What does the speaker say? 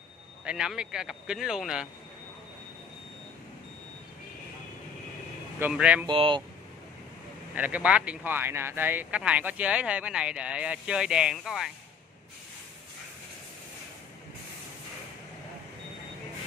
Tay nắm cái cặp kính luôn nè. Cùm Brembo. Này là cái bát điện thoại nè. Đây khách hàng có chế thêm cái này để chơi đèn đó các bạn.